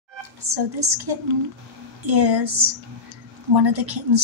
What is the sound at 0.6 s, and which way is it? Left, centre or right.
A woman's voice, right.